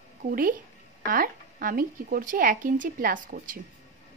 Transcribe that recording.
20, আর আমি কি করছি 1 ইঞ্চি প্লাস করছি।